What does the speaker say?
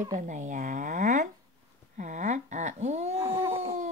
Ko na yan. Ha? Ah.